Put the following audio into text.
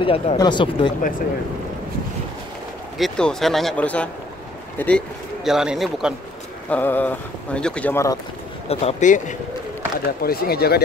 Gitu, saya nanya barusan. Jadi jalan ini bukan menuju ke Jamarat, tetapi ada polisi ngejaga di